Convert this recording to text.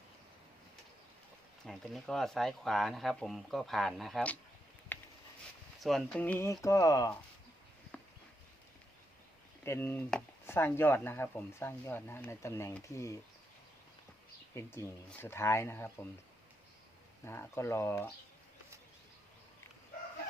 ตรงนี้ก็ซ้ายขวานะครับ ผมก็ผ่านนะครับ ส่วนตรงนี้ก็ เป็นสร้างยอดนะครับ ผมสร้างยอดนะในตำแหน่งที่ เป็นกิ่งสุดท้ายนะครับ ผม นะก็รอ